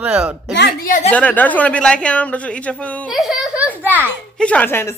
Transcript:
Don't you want to be like him? Don't you eat your food? Who's that? He trying to change the